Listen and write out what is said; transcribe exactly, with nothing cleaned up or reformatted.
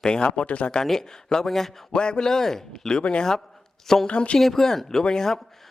เป็นไงครับพอเจอสถานการณ์นี้เราเป็นไงแหวกไปเลย หรือเป็นไงครับ ส่งทำชิ่งให้เพื่อน หรือเป็นไงครับ